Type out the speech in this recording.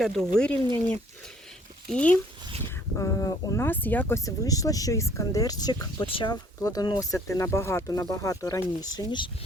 Вирівняні. І у нас якось вийшло, що Іскандерчик почав плодоносити набагато-набагато раніше, ніж